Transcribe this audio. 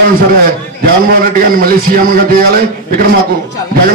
సరే జగన్మోహన్ రెడ్డి గారిని మళ్ళీ సీఎంగా చేయాలి. ఇక్కడ మాకు జగన్.